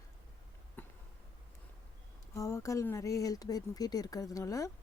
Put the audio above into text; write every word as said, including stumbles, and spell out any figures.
பாவக்காயில் நிறைய health benefit இருக்கிறதுனால.